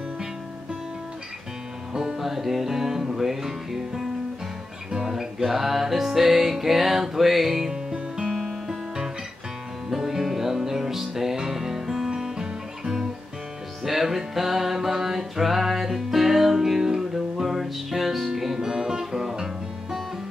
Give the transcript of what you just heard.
I hope I didn't wake you. And what I gotta say can't wait. I know you'd understand, 'cause every time I try to tell you, the words just came out wrong.